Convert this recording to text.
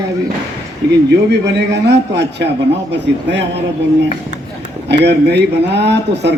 अभी, लेकिन जो भी बनेगा ना तो अच्छा बनाओ, बस इतना ही हमारा बोलना है। अगर नहीं बना तो।